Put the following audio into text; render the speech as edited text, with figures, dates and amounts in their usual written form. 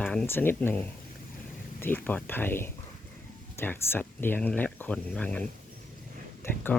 ารชนิดหนึ่ง ที่ปลอดภัย จากสัตว์เลี้ยงและคนว่างั้น แต่ก็